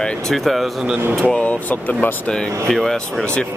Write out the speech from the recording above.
Alright, 2012 something Mustang POS. We're gonna see if